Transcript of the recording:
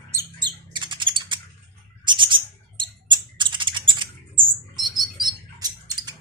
(no speech)